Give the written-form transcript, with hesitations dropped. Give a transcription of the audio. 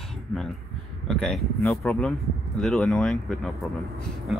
Man, okay, no problem. A little annoying, but no problem. And